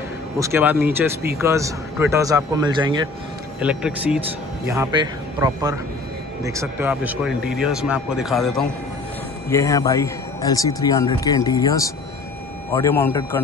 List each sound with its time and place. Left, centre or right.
0.4 s a man's voice: centre
3.6 s a man's voice: centre